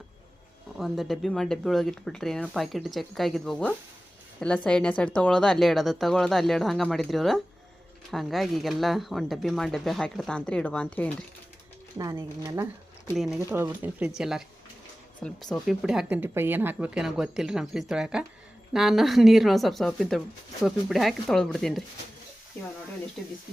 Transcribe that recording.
ಒಂದು ಡಬ್ಬಿ ಮಾಡಿ ಡಬ್ಬಿ ಒಳಗೆ ಇಟ್ಬಿಟ್ರಿ. ಏನೋ ಪ್ಯಾಕೆಟ್ ಜಗ್ಗಾಗಿದ್ವು ಅವು. ಎಲ್ಲ ಸೈಡ್ನ ಸೈಡ್ ತೊಗೊಳೋದು, ಅಲ್ಲೇ ಇಡೋದು, ತೊಗೊಳೋದು, ಅಲ್ಲೇ ಇಡೋದು, ಹಂಗೆ ಮಾಡಿದ್ರಿ ಅವರು. ಹಾಗಾಗಿ ಈಗೆಲ್ಲ ಒಂದು ಡಬ್ಬಿ ಮಾಡಿ ಡಬ್ಬಿ ಹಾಕಿಡ್ತಾ ಅಂತ್ರಿ, ಇಡುವ ಅಂತ ಹೇಳೀನಿ. ನಾನೀಗ ಇದನ್ನೆಲ್ಲ ಕ್ಲೀನಾಗಿ ತೊಳೆದ್ಬಿಡ್ತೀನಿ ಫ್ರಿಜ್ ಎಲ್ಲ ರೀ. ಸ್ವಲ್ಪ ಸೋಪಿನ ಪುಡಿ ಹಾಕ್ತೀನಿ ರೀ. ಏನು ಹಾಕ್ಬೇಕೇನೋ ಗೊತ್ತಿಲ್ಲ ರೀ ನಮ್ಮ ಫ್ರಿಜ್ ತೊಳ್ಯಾಕ. ನಾನು ನೀರು ಸ್ವಲ್ಪ ಸೋಪಿನ ಪುಡಿ ಹಾಕಿ ತೊಳೆದ್ಬಿಡ್ತೀನಿ ರೀ. ಇವಾಗ ನೋಡಿರಿ, ಒಂದಿಷ್ಟು ಬಿಸಿ.